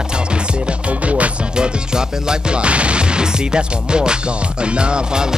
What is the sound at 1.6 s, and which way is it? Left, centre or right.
Music, right.